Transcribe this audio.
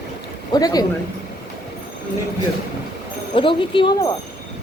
ওটা কি? ওটাও কি কিমা দেওয়া?